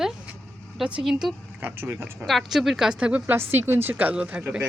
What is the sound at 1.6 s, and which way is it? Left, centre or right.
Speech, right.